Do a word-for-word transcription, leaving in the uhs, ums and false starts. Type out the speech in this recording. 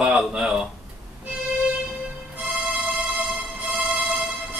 Né, ó.